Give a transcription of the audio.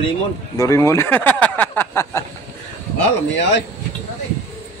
Doraemon. Doraemon. Ah, lami ay.